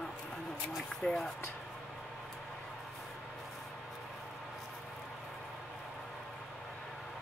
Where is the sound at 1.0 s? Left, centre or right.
Centre.